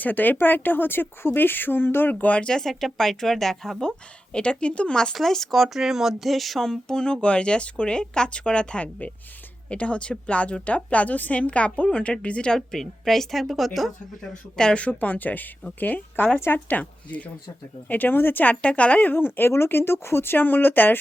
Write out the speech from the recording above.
আচ্ছা, তো এরপর একটা হচ্ছে খুবই সুন্দর গর্জাস একটা পাইটওয়ার দেখাবো। এটা কিন্তু মাসলাইজ কটনের মধ্যে সম্পূর্ণ গর্জাস করে কাজ করা থাকবে। এটা হচ্ছে প্লাজোটা, প্লাজো সেম কাপড়, ওটা digital print. Price থাকবে কত? 1350। ওকে, কালার চারটা, এটার মধ্যে চারটা কালার এবং এগুলো কিন্তু খুচরা মূল্য।